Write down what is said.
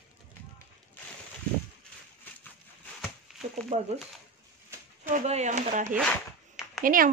Cukup bagus. Coba yang terakhir. Ini yang